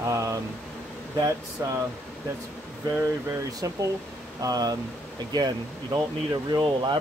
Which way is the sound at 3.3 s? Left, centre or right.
Right.